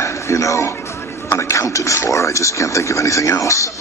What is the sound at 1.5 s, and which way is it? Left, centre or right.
Speech, left.